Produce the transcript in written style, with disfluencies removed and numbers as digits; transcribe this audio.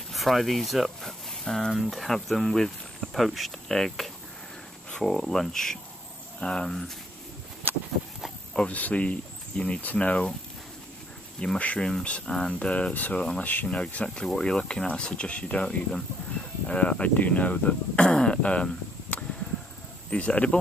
Fry these up and have them with a poached egg for lunch. Obviously you need to know your mushrooms, and so unless you know exactly what you're looking at, I suggest you don't eat them. I do know that these are edible.